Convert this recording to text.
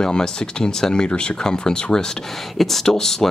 On my 16 centimeter circumference wrist, it's still slim.